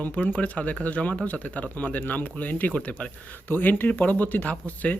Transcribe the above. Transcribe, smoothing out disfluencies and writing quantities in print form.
পূরণ করে স্যারদের কাছে জমা দাও, যাতে তারা তোমাদের নামগুলো এন্ট্রি করতে পারে। তো এন্ট্রির পরবর্তী ধাপ হচ্ছে।